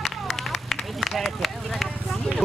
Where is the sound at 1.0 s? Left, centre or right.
Centre.